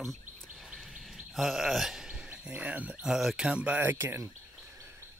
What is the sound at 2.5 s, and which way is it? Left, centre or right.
Speech, right.